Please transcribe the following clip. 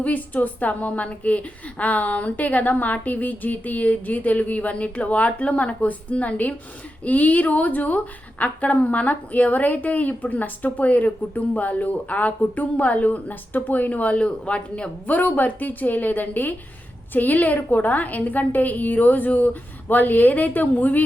Movies చూస్తామో మనకి ఉంటాయి కదా మా టీవీ, జీ తెలుగు ఇవన్నిట్లో వాటిలో మనకు వస్తుందండి. ఈరోజు అక్కడ మనకు ఎవరైతే ఇప్పుడు నష్టపోయారో కుటుంబాలు, ఆ కుటుంబాలు నష్టపోయిన వాళ్ళు వాటిని ఎవ్వరూ భర్తీ చేయలేదండి, చేయలేరు కూడా. ఎందుకంటే ఈరోజు వాళ్ళు ఏదైతే మూవీ